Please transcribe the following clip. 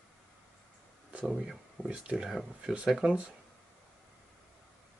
So yeah, we still have a few seconds.